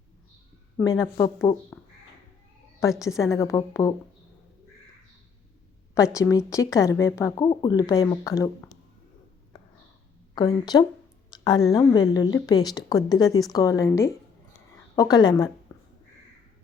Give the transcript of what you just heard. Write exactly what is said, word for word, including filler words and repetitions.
మినప్పప్పు, పచ్చిశనగపప్పు, పచ్చిమిర్చి, కరివేపాకు, ఉల్లిపాయ ముక్కలు, కొంచెం అల్లం వెల్లుల్లి పేస్ట్ కొద్దిగా తీసుకోవాలండి, ఒక లెమన్.